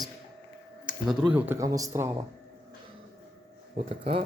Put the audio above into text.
На друге, отака у нас страва. Отака.